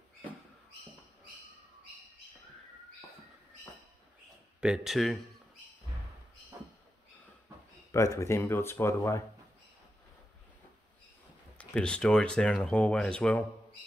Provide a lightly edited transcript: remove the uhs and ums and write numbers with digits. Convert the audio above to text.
Bed two, both with inbuilts, by the way. Bit of storage there in the hallway as well.